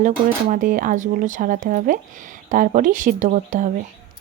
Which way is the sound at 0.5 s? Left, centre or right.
Right.